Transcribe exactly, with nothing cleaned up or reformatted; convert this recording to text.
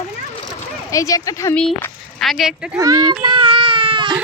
এই যে একটা ঠামি, আগে একটা ঠামি।